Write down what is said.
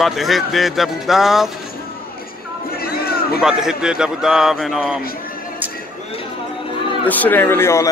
About to hit Daredevil Dive. We about to hit Daredevil Dive, and this shit ain't really all that.